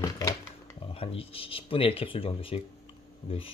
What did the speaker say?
그러니까 한 10분의 1 캡슐 정도씩.